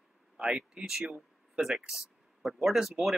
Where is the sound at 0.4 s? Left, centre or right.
Centre.